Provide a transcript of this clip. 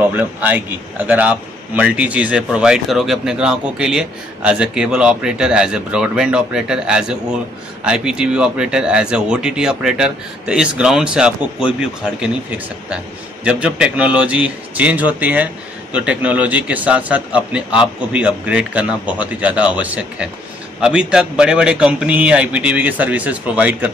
Problem आएगी। अगर आप मल्टी चीज़ें प्रोवाइड करोगे अपने ग्राहकों के लिए, as a cable operator, as a broadband operator, as a IPTV operator, as a OTT operator, तो इस ग्राउंड से आपको कोई भी उखाड़ के नहीं फेंक सकता है। जब जब टेक्नोलॉजी चेंज होती है तो टेक्नोलॉजी के साथ साथ अपने आप को भी अपग्रेड करना बहुत ही ज़्यादा आवश्यक है। अभी तक बड़े बड़े कंपनी ही IPTV के सर्विसेज प्रोवाइड करते।